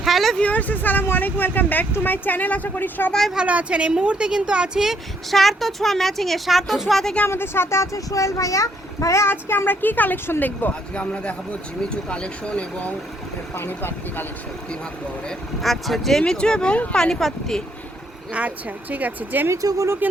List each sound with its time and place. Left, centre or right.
0.0 s a sound: centre
0.3 s speech: left
3.1 s speech: centre
3.3 s speech: right
5.3 s a woman's voice: centre
7.3 s speech: left
7.9 s speech: left
9.2 s speech: left; by 12.9 s centre
13.6 s speech: left
15.6 s speech: centre
17.0 s speech: centre
18.3 s a woman's voice: right
19.6 s speech: right